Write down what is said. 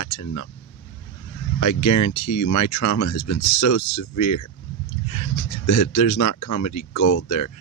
Platinum. I guarantee you my trauma has been so severe that there's not comedy gold there.